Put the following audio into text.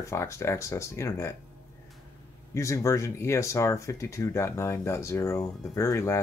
Firefox to access the internet. Using version ESR 52.9.0, the very last